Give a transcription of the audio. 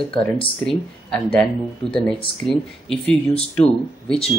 The current screen and then move to the next screen. If you use to, which